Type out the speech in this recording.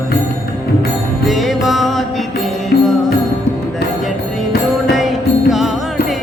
தேவாதி தேவா உனையன்றி துணை காணே.